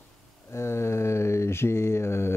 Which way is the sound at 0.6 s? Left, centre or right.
Left.